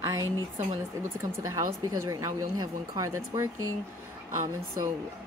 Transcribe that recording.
I need someone that's able to come to the house because right now we only have one car that's working. And so